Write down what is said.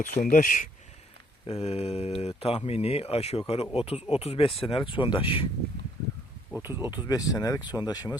Sondaj tahmini aşağı yukarı 30-35 senelik sondaj. 30-35 senelik sondajımız.